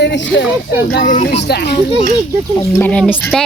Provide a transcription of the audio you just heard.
Ömer enişte.